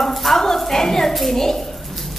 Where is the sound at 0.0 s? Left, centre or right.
Centre.